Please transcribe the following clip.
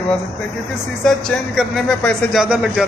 करवा सकते हैं, क्योंकि शीशा चेंज करने में पैसे ज़्यादा लग जाते।